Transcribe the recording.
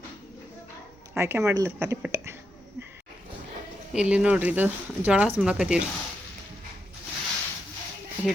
ಆಕೆ ಮಾಡಿಲ್ಲ ತಾಲಿಪಟ್ಟ. ಇಲ್ಲಿ ನೋಡ್ರಿ, ಇದು ಜೋಳ ಸುಮ್ಲಕತ್ತೀವಿ.